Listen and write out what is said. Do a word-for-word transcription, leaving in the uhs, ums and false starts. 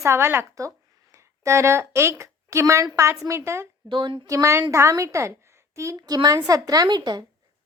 असावा लागतो? तर एक, किमान पाच मीटर, दोन, किमान दहा मीटर, तीन, किमान सतरा मीटर.